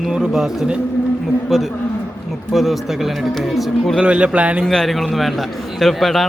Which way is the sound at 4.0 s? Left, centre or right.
Centre.